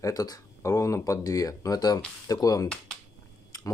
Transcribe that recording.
Этот ровно под 2. Но это такое.